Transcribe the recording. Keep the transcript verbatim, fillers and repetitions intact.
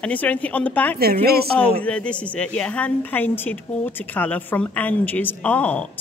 And is there anything on the back? There is. look. Oh, This is it. Yeah, hand-painted watercolour from Angie's Art.